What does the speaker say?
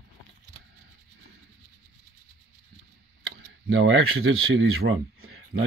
Now, I actually did see these run.